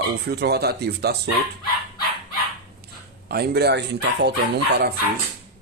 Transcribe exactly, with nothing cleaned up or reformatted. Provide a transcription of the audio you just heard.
O filtro rotativo tá solto. A embreagem tá faltando um parafuso.